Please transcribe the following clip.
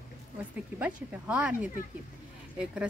Ось такі, бачите, гарні такі.